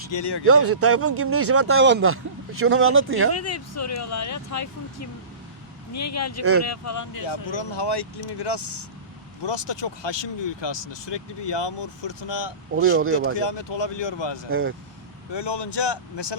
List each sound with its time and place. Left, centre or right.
0.1 s speech: left
0.4 s speech: right
3.3 s speech: left
7.3 s speech: left
12.7 s speech: right
13.3 s speech: left